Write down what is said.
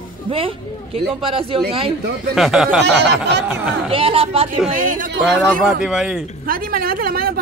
¿Ve? ¿Qué comparación hay? ¿Qué es la Fátima ahí? ¿Cuál es la Fátima ahí? Fátima, levanta la mano.